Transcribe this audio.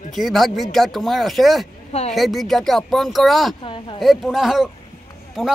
যি ভাগ বিদ্যা তোমাৰ আছে, সেই বিদ্যাটো অৰ্পণ কৰা। এই পোনা।